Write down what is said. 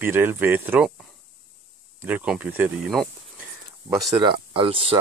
Aprire il vetro del computerino, basterà alzare.